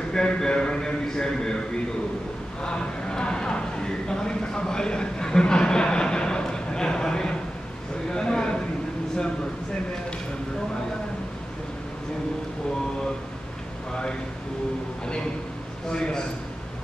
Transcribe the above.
September hanggang December, dito. Sige. Maraming kakabayan. Ano nga? December. December. December 5. 2, 4, 5, 2, 6.